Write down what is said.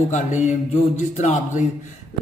कर लें, जो जिस तरह आप।